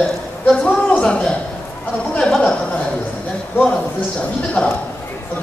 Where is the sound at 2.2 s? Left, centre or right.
Centre.